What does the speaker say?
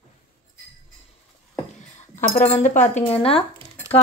அப்புறம் வந்து பார்த்திங்கன்னா.